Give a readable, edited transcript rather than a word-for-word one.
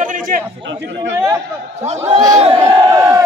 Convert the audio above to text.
नीचे।